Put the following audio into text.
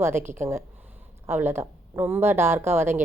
வதக்கிக்கோங்க. அவ்வளோதான். ரொம்ப டார்க்காக வதங்கி.